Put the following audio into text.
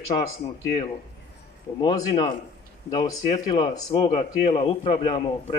Časno tijelo. Pomozi nam da osjetila svoga tijela upravljamo.